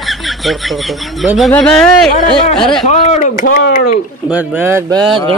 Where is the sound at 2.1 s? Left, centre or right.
Centre.